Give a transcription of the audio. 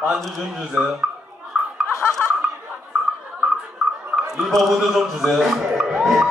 반주 좀 주세요. 리버브도 좀 주세요.